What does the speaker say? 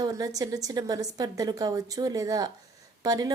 ఉన్న చిన్న చిన్న మనస్పర్ధలు కావచ్చు, లేదా పనిలో.